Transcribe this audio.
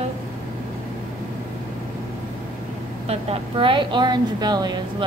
But that bright orange belly is what